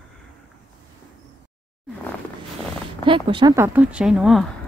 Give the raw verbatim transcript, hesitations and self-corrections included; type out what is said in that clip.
Thế của sáng tao tôi chế nó.